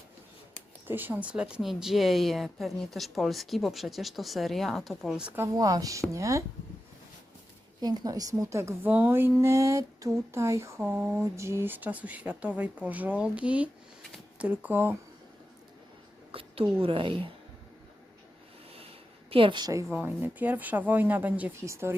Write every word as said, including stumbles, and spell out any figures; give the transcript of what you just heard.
Tysiącletnie dzieje, pewnie też Polski, bo przecież to seria, a to Polska właśnie. Piękno i smutek wojny. Tutaj chodzi z czasu światowej pożogi, tylko której? Pierwszej wojny. Pierwsza wojna będzie w historii.